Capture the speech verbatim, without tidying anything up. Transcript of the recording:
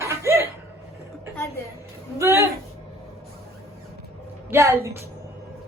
Hadi. B. Geldik.